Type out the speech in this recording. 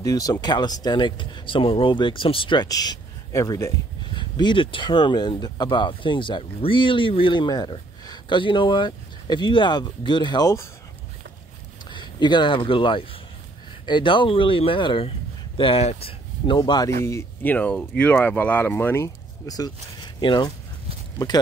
Do some calisthenic, some aerobic, some stretch every day. Be determined about things that really, really matter. Because you know what? If you have good health, you're going to have a good life. It don't really matter that nobody, you know, you don't have a lot of money. This is, you know, because